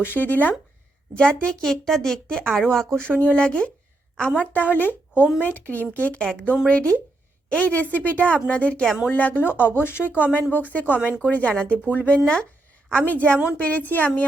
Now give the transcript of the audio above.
বসিয়ে দিলাম, যাতে কেকটা দেখতে আরও আকর্ষণীয় লাগে। আমার তাহলে homemade cream cake একদম রেডি। এই রেসিপিটা আপনাদের কেমন লাগলো অবশ্যই কমেন্ট বক্সে কমেন্ট করে জানাতে ভুলবেন না। আমি যেমন পেরেছি আমি।